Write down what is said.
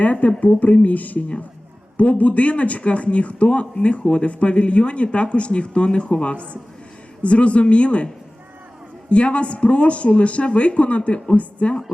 Йдете по приміщеннях. По будиночках ніхто не ходив, в павільйоні також ніхто не ховався. Зрозуміли? Я вас прошу лише виконати ось це.